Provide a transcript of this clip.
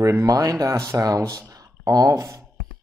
Remind ourselves of